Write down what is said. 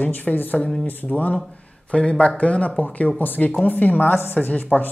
A gente fez isso ali no início do ano, foi bem bacana porque eu consegui confirmar se essas respostas